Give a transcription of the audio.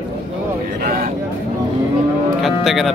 Kattagina.